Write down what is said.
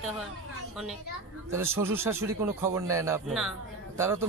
হয় অনেক। তাহলে শ্বশুর শাশুড়ি কোনো খবর নেয় না আপনার? না। তারা তো।